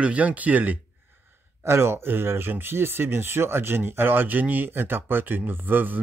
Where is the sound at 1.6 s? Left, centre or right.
Right.